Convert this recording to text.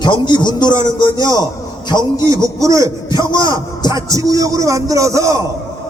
경기 분도라는 건요, 경기 북부를 평화 자치구역으로 만들어서.